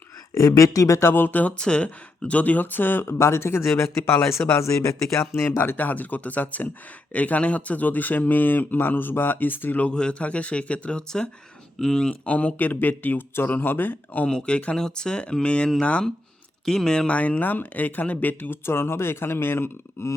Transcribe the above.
এই বেটি বেটা বলতে হচ্ছে যদি হচ্ছে বাড়ি থেকে যে ব্যক্তি পালাইছে বা যে ব্যক্তিকে আপনি বাড়িতে হাজির করতে চাচ্ছেন, এখানে হচ্ছে যদি সে মেয়ে মানুষ বা স্ত্রী লোক হয়ে থাকে, সেই ক্ষেত্রে হচ্ছে অমুকের বেটি উচ্চারণ হবে অমুক। এখানে হচ্ছে মেয়ের নাম কি, মেয়ের মায়ের নাম, এখানে বেটি উচ্চারণ হবে। এখানে মেয়ের।